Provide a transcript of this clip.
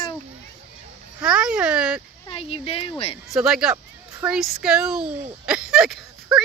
Hi, Hunt. How you doing? So they got preschool. They got